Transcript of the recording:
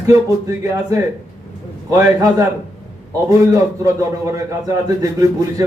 আজকেও পত্রিকা আছে কয়েক হাজার অবৈধ অস্ত্র জনগণের কাছে আছে, যেগুলি পুলিশের।